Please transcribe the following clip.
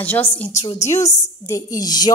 I just introduce the Ijaw.